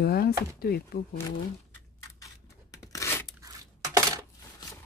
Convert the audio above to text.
주황색도 예쁘고.